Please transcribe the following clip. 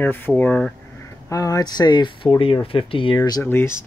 Here for, I'd say 40 or 50 years at least.